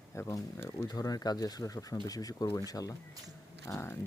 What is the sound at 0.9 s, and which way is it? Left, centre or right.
Speech, left.